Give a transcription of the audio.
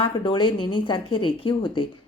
नाक, डोळे निनीसारखे रेखीव होते.